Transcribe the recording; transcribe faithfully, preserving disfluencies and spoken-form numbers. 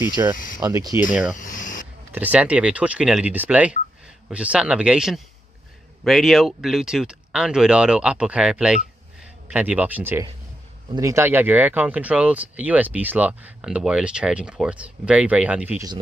Feature on the Kia Niro. To the centre you have your touchscreen L E D display, which is sat navigation, radio, Bluetooth, Android Auto, Apple CarPlay, plenty of options here. Underneath that you have your aircon controls, a U S B slot and the wireless charging port. Very, very handy features on